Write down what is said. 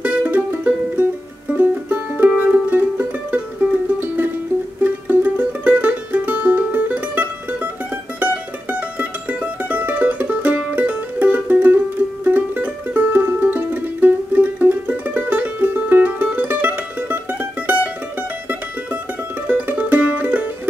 (no speech)